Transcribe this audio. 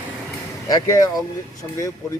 একে সঙ্গে।